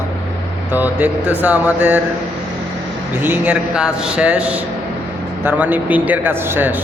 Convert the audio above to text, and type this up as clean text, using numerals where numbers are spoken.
তো দেখতেছো আমাদের ভিলিংয়ের কাজ শেষ, তার মানে প্রিন্টের কাজ শেষ।